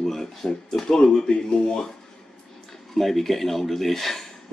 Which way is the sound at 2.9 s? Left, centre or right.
Centre.